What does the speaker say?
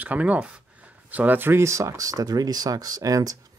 Coming off. So that really sucks. That really sucks. And